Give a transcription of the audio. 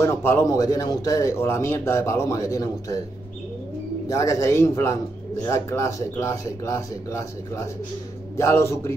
Buenos palomos que tienen ustedes o la mierda de paloma que tienen ustedes. Ya que se inflan de dar clase, clase, clase, clase, clase. Ya los suscriptores.